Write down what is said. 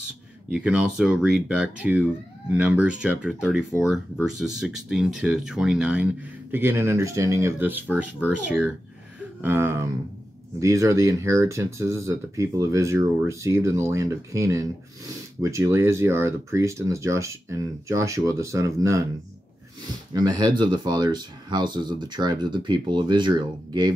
You can also read back to Numbers chapter 34, verses 16 to 29 to gain an understanding of this first verse here. These are the inheritances that the people of Israel received in the land of Canaan, which Eleazar the priest and Joshua the son of Nun, and the heads of the fathers' houses of the tribes of the people of Israel gave.